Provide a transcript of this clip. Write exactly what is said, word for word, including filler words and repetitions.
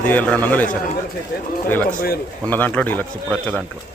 పదివేల రెండు వందలు వేశారండి డీలక్స్. ఉన్న దాంట్లో డీలక్స్, ఇప్పుడు వచ్చే దాంట్లో.